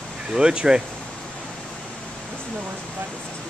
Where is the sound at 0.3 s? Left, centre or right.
Right.